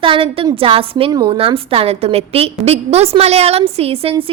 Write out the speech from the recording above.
സ്ഥാനത്തും ജാസ്മിൻ മൂന്നാം സ്ഥാനത്തുമെത്തി. Big boss Malayalam season